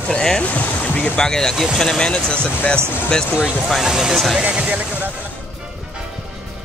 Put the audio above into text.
To the end and bring it back. I give 20 minutes. That's the best tour you can find on the side.